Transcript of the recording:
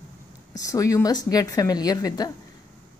So you must get familiar with the